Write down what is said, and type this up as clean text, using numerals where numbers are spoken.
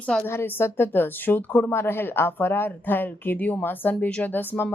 આધારે સતત શોધખોળમાં રહેલ આ ફરાર થયેલ કેદીઓમાં સન 2010માં.